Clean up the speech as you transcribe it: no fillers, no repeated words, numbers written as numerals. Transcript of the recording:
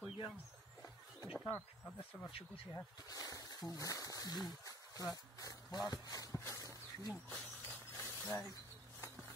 Vogliamo start, adesso faccio così, eh. 1, 2, 3, 4, 5, 6.